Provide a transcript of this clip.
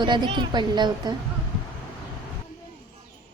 दोरा देखील पडला होता.